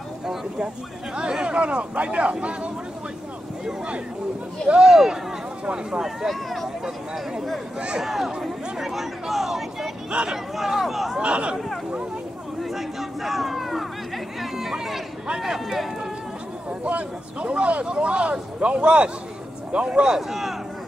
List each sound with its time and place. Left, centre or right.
1.1 s speech: right
4.8 s speech: centre
6.2 s speech: centre
8.0 s speech: centre
11.1 s speech: right
12.6 s speech: centre
14.4 s chatter: centre
15.4 s speech: centre
16.8 s speech: right
20.2 s speech: centre